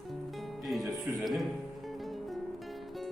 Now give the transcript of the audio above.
İyice süzelim.